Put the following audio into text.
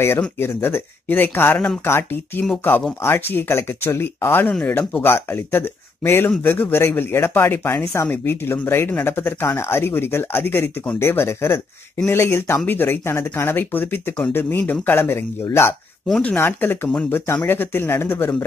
பெயரும் இருந்தது. இதை காரணம் காட்டி திமுகவும் ஆட்சியை கலைக்கச் சொல்லி ஆளுநரிடம் புகார் அளித்தது. மேலும் வெகு விரைவில் எடப்பாடி பழனிசாமி வீட்டிலும் ரெய்டு நடப்பதற்கான அறிகுறிகள் அதிகரித்துக் கொண்டே வருகிறது. இந்நிலையில் தம்பிதுரை தனது கனவை புதுப்பித்துக் கொண்டு மீண்டும் களமிறங்கியுள்ளார். 3 நாட்களுக்கு முன்பு தமிழகத்தில் நடந்து வரும்